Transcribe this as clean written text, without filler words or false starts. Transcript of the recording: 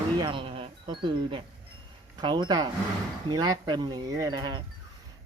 หรือยังนะฮะก็คือเนี่ย เขาจะ มีรากเต็มอย่างนี้เลยนะฮะ